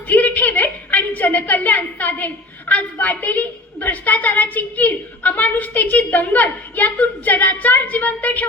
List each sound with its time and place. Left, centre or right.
0.1 s a woman's voice: left